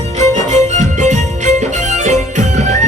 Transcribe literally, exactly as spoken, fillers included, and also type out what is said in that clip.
(no speech)